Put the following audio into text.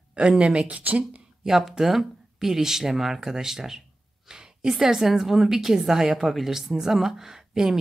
önlemek için yaptığım bir işlem arkadaşlar. İsterseniz bunu bir kez daha yapabilirsiniz ama benim